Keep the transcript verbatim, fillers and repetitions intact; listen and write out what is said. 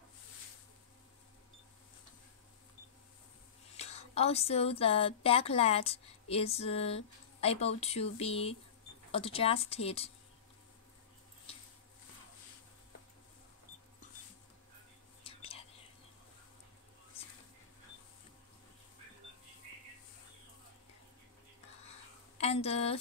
Also, the backlight is able to be adjusted. And uh,